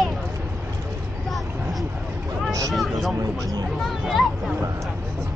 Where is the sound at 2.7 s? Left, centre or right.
Centre.